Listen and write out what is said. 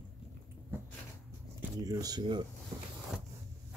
Can you guys see that?